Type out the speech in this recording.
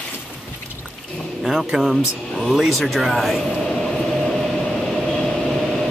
Now comes laser dry.